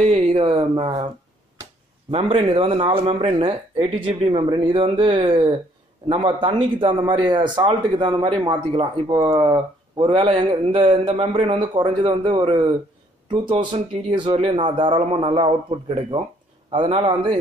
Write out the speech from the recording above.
இது மெம்பரேன், இது வந்து 4 membrane, 80 GB membrane. இது வந்து நம்ம தண்ணிக்கு தகுந்த மாதிரி, சால்ட்டுக்கு தகுந்த மாதிரி மாற்றிக்கலாம். இப்போது ஒரு வேளை எங்கள் இந்த மெம்பரேன் வந்து குறைஞ்சது வந்து ஒரு 2000 TDS வரலையும் நான் தாராளமாக நல்லா அவுட்புட் கிடைக்கும். அதனால் வந்து.